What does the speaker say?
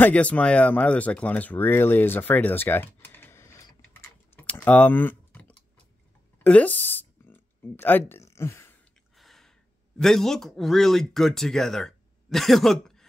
I guess my other Cyclonus really is afraid of this guy. They look really good together. They look